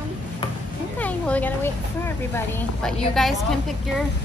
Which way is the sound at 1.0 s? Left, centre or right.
Centre.